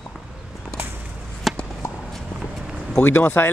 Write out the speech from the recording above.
Un poquito más adelante.